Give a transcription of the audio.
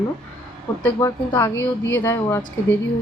প্রত্যেকবার কিন্তু আগেও দিয়ে দেয়, ওর আজকে দেরি।